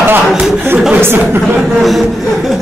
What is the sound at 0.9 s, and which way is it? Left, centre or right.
Speech, right.